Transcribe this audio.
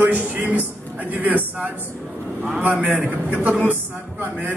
Dois times adversários do América, porque todo mundo sabe que o América.